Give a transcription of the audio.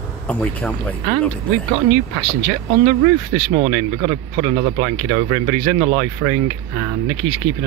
And we can't wait. And we've got a new passenger on the roof this morning. We've got to put another blanket over him, but he's in the life ring and Nicky's keeping